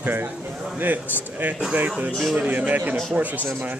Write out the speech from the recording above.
Okay, next, activate the ability of Machina Fortress in my